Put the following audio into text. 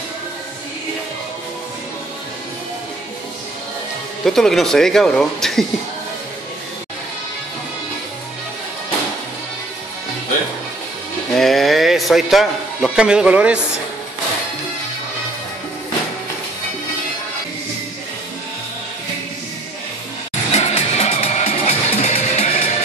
Todo esto es lo que no se ve, cabrón. ¿Sí? Eso, ahí está. Los cambios de colores.